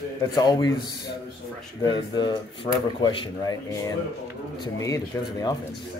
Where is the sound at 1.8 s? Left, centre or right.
Centre.